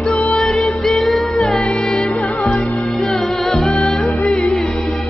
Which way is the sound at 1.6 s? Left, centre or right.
Left.